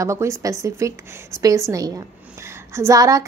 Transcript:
कोई specific space नहीं है। ज़ारा।